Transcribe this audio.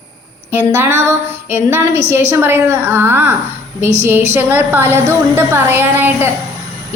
എന്താണാവോ, എന്താണ് വിശേഷം പറയുന്നത്? ആ വിശേഷങ്ങൾ പലതും ഉണ്ട് പറയാനായിട്ട്.